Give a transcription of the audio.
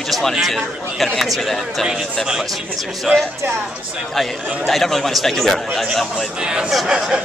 We just wanted to kind of answer that request from users. So I don't really want to speculate on what it means.